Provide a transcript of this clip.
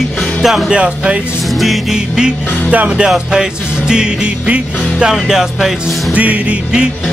Diamond Dallas Page, this is DDP. Diamond Dallas Page, this is DDP. Diamond Dallas Page, this is DDP.